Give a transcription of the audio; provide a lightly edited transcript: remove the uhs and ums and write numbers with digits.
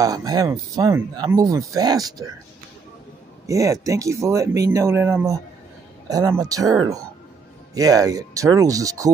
I'm having fun. I'm moving faster. Yeah, thank you for letting me know that I'm a turtle. Yeah, turtles is cool.